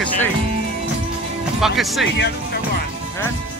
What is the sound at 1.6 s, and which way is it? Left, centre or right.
Speech, centre.